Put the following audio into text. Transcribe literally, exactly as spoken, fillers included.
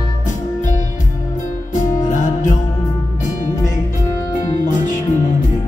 But I don't make much money.